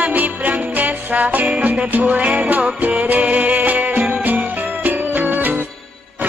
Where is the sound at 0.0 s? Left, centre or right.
Right.